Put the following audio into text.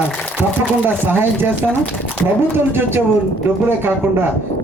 తప్పకుండా సహాయం చేస్తాను. ప్రభుత్వం నుంచి వచ్చే డబ్బులే కాకుండా.